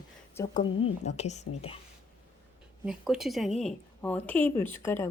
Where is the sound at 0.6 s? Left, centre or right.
Left.